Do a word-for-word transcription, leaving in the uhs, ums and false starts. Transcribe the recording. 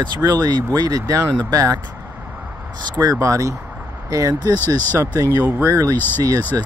It's really weighted down in the back, square body. And this is something you'll rarely see as a